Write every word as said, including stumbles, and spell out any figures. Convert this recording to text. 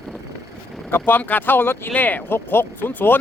กระป๋อมกาเท่ารถอีเล่หกหกศูนย์ศูนย์.